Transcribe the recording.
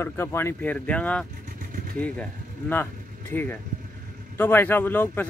तड़का पानी फेर देंगा, ठीक है ना, ठीक है। तो भाई साहब, व्लॉग पसंद।